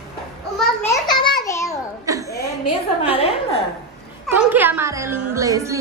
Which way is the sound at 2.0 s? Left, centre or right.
Centre.